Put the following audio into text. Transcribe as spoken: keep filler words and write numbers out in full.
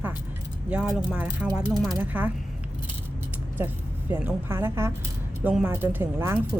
ค่ะ ย่อลงมานะคะ วัดลงมานะคะ จากเศียรองค์พระนะคะ ลงมาจนถึงล่างสุด